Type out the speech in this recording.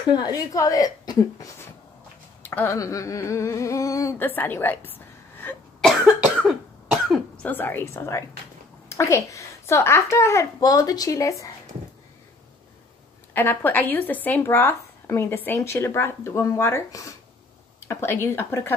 How do you call it? The Sani wipes. So sorry, so sorry. Okay, so after I had boiled the chiles, and I used the same broth, I mean the same chile broth, one water. I put a cup.